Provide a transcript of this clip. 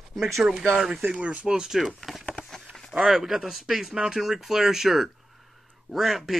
Make sure we got everything we were supposed to. Alright, we got the Space Mountain Ric Flair shirt. Rampage.